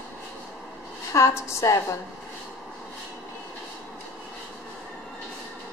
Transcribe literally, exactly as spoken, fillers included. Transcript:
Part seven.